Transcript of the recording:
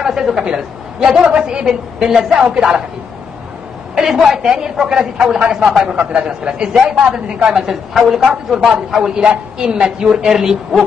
Cells و capillaries، يا دوبك بس إيه بنلزقهم كده على خفيف. الأسبوع الثاني ال procallus يتحول لحاجة اسمها fibrocartilaginous callus. إزاي؟ بعض ال mesenchymal cells تتحول ل cartilage والبعض بيتحول إلى immature early.